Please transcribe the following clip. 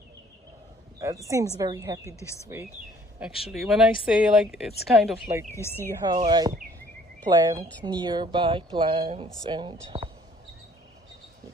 It seems very happy this way, actually. When I say like, it's kind of like, you see how I plant nearby plants and you